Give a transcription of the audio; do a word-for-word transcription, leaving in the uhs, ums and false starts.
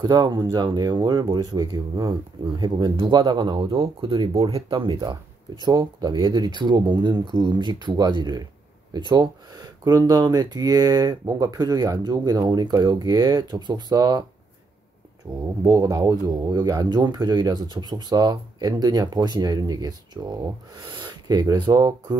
그 다음 문장 내용을 머릿속에 이렇게 보면, 음, 해보면 누가다가 나오죠? 그들이 뭘 했답니다. 그쵸? 그 다음에 얘들이 주로 먹는 그 음식 두 가지를. 그쵸? 그런 다음에 뒤에 뭔가 표정이 안 좋은 게 나오니까 여기에 접속사 뭐가 나오죠. 여기 안 좋은 표정이라서 접속사 and냐 but이냐 이런 얘기 했었죠. 오케이. 그래서 그